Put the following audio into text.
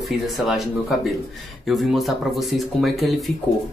Fiz a selagem no meu cabelo. Eu vim mostrar pra vocês como é que ele ficou.